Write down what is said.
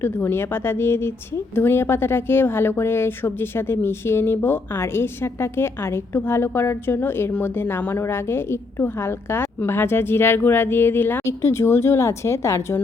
একটু ধনিয়া পাতা দিয়ে দিচ্ছি। ধনিয়া পাতাটাকে ভালো করে সবজির সাথে মিশিয়ে নিব। আর এর স্বাদটাকে আর একটু ভালো করার জন্য এর মধ্যে নামানোর আগে একটু হালকা ভাজা জিরার গুঁড়া দিয়ে দিলাম। একটু ঝোল ঝোল আছে তার জন্য।